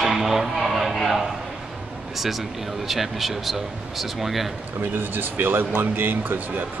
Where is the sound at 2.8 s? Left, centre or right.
Centre.